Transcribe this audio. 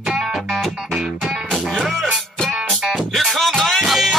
Yeah. Here comes.